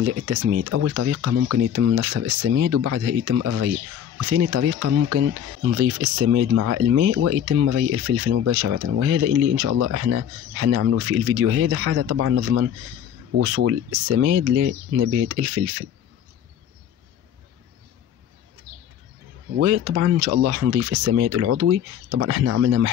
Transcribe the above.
للتسميد. أول طريقة ممكن يتم نثر السماد وبعدها يتم الري، وثاني طريقة ممكن نضيف السماد مع الماء ويتم ري الفلفل مباشرة، وهذا اللي إن شاء الله إحنا حنعمله في الفيديو هذا حتى طبعا نضمن وصول السماد لنبات الفلفل. وطبعا إن شاء الله حنضيف السماد العضوي. طبعا إحنا عملنا.